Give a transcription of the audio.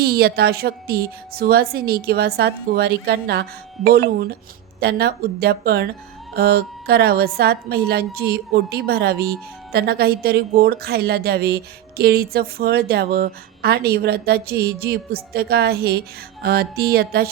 यथाशक्ती सुवासिनी किंवा 7 कुवारिकांना बोलवून त्यांना उद्यापन करावं. 7 महिलांची ओटी भरावी, त्यांना काहीतरी गोड खायला द्यावे, केळीचं फळ द्यावं आणि व्रताची जी पुस्तकं आहे ती.